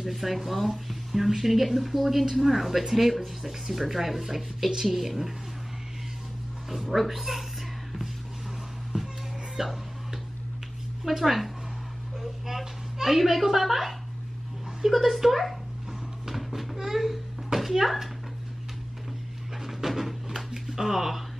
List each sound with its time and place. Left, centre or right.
0.0 s speech: centre
6.7 s speech: centre
8.9 s music: right
9.6 s music: centre
11.1 s speech: centre
12.2 s a sound: centre
14.9 s speech: centre
16.3 s a sound: centre
16.7 s babbling: centre
19.8 s a sound: centre